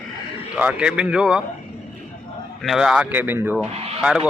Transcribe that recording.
તો આ કેબિન જુઓ અને હવે આ કેબિન જુઓ, કાર્ગો.